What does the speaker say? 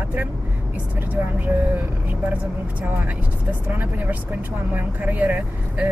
Teatrem i stwierdziłam, że bardzo bym chciała iść w tę stronę, ponieważ skończyłam moją karierę.